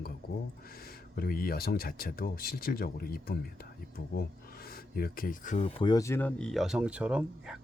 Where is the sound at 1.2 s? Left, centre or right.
Left.